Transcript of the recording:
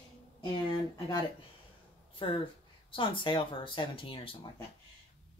And I got it for, it was on sale for 17 or something like that.